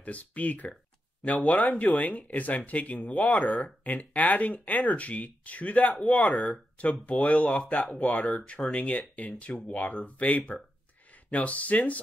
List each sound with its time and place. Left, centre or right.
0.0 s speech: left